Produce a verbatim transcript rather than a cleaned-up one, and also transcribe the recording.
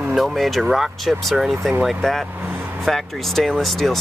No major rock chips or anything like that. Factory stainless steel.